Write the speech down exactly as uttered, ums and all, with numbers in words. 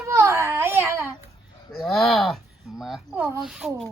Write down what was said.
บ่อย่างอ่ะ เออมา โอ้โหกู